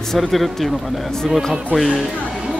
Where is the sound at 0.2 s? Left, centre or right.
Centre.